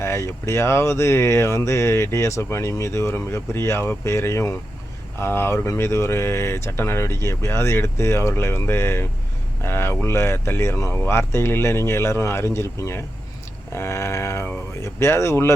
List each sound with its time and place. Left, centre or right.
0.0 s speech: left